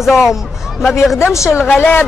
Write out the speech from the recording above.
النظام، ما بيخدمش الغلابة.